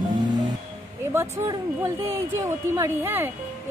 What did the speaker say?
এবছর বলতে এই যে অতিমারি, হ্যাঁ।